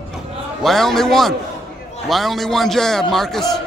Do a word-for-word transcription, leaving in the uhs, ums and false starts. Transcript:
Why only one? Why only one jab, Marcus?